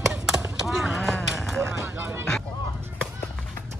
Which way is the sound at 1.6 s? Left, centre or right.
Right.